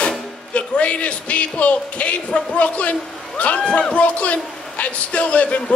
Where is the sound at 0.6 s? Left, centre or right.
Left.